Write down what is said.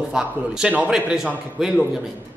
fa quello lì. Se no avrei preso anche quello, ovviamente.